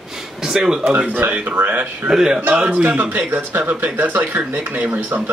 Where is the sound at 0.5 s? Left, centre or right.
Centre.